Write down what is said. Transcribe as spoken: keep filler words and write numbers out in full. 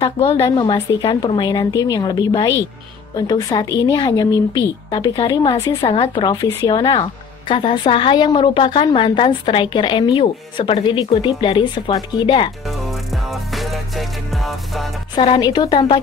Gol dan memastikan permainan tim yang lebih baik. Untuk saat ini hanya mimpi, tapi Carrick masih sangat profesional, kata Saha yang merupakan mantan striker M U, seperti dikutip dari Sportskeeda. Saran itu tampak